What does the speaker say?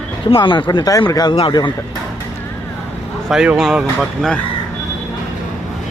சும்மா நான் கொஞ்சம் டைம் இருக்குது, அதுதான் அப்படியே வந்துட்டேன். சைவ உணவகம் பார்த்தீங்கன்னா.